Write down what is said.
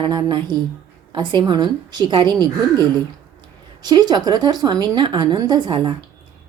नाही, असे म्हणून शिकारी निघून गेले. श्री चक्रधर स्वामींना आनंद झाला.